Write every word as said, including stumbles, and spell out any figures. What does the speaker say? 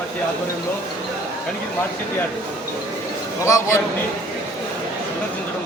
Party ఆధ్వర్యంలో Kanigiri market yard యార్డ్ని సందర్శించడం.